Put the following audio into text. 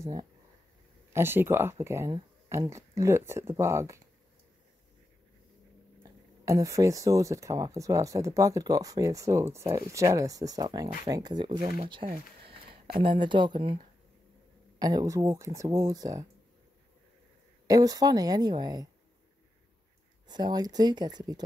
Isn't it? And she got up again and looked at the bug. And the Three of Swords had come up as well. So the bug had got Three of Swords, so it was jealous or something, I think, because it was on my chair. And then the dog and it was walking towards her. It was funny anyway. So I do get to be